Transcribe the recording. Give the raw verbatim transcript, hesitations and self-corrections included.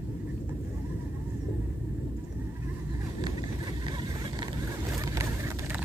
(no speech)